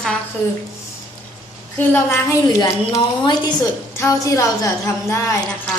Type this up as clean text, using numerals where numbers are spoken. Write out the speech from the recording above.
คะคือเราล้างให้เหลือน้อยที่สุดเท่าที่เราจะทำได้นะคะ